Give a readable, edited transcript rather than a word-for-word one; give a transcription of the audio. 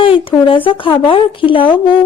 থোড়া সা খাবার খিলাও।